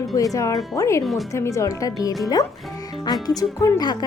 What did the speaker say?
হয়ে যাওয়ার পর এর মধ্যে আমি জলটা দিয়ে দিলাম আর কিছুক্ষণ ঢাকা।